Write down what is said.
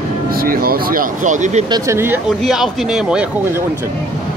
Seahorse, ja. So, die Plätzchen hier und hier auch die Nemo. Hier, gucken Sie unten.